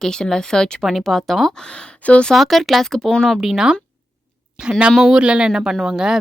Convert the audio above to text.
Search பண்ணி பார்த்தோம். So soccer கிளாஸ்க்கு போனோம் அப்படின்னா, நம்ம ஊர்லலாம் என்ன பண்ணுவாங்க?